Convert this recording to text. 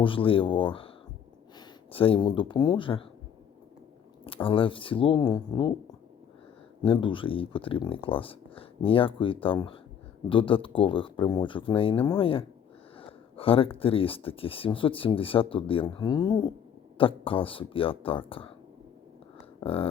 Можливо, це йому допоможе, але в цілому, ну, не дуже їй потрібний клас. Ніякої там додаткових примочок в неї немає. Характеристики 771. Ну, така собі атака.